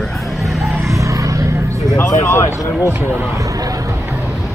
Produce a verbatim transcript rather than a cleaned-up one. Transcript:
How are your eyes? Are they watery or not?